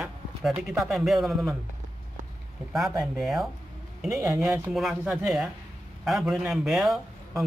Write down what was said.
Berarti kita tembel teman-teman. Kita tembel. Ini hanya simulasi saja ya. Kalian boleh nembel.